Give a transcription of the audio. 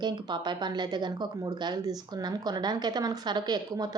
ఇంక పాపాయి పండ్లు అయితే కనుక ఒక 3 కాయలు తీసుకున్నాము. కొనడానికి అయితే మనకు సరుకు ఎక్కువ మొత్తం.